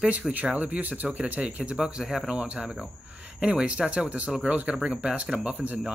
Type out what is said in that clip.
Basically child abuse that's okay to tell your kids about because it happened a long time ago. Anyway, it starts out with this little girl who's got to bring a basket of muffins and